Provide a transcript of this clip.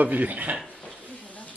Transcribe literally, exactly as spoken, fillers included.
Love you.